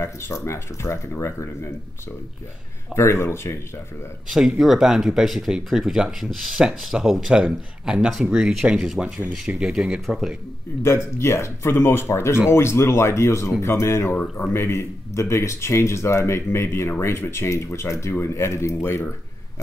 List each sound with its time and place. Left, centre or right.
0.0 s speech: left
2.9 s speech: left
4.3 s speech: centre
10.8 s speech: left